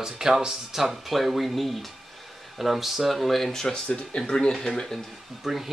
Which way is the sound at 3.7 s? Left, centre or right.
Left.